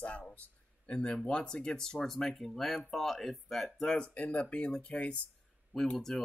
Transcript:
Hours. And then once it gets towards making landfall, if that does end up being the case, we will do